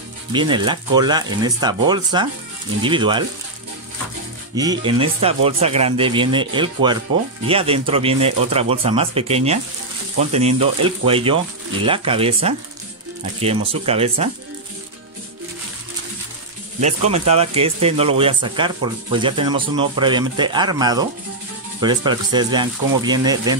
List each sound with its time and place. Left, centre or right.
0.3 s speech: centre
4.6 s speech: centre
16.8 s speech: centre